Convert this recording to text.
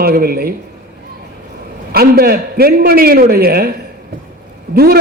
ஆகவில்லை. அந்த பெண்மணியினுடைய தூர